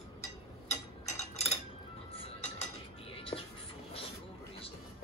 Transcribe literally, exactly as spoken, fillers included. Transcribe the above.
On Thursday, he ate through four strawberries.